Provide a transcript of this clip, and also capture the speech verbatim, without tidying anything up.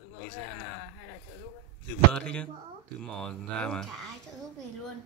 Vỡ hay là, hay là trợ giúp ấy? Tự vỡ đấy chứ, tự mò ra mà. Chả ai trợ giúp gì luôn.